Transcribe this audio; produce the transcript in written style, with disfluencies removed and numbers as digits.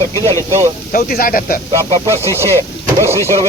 किती झाले? 3478. 3500, 3500 रुपये.